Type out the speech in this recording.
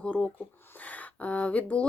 Року. Відбулося.